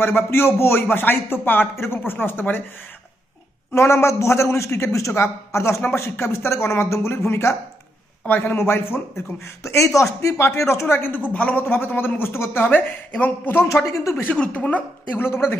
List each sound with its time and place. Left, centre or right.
0.0 s a man's voice: left
3.7 s a man's voice: left
13.7 s a man's voice: left
14.2 s speech: centre